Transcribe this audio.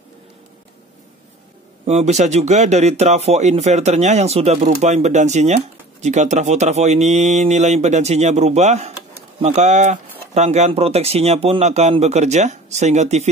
Bisa juga dari trafo inverternya yang sudah berubah impedansinya. Jika trafo-trafo ini nilai impedansinya berubah, maka rangkaian proteksinya pun akan bekerja sehingga TV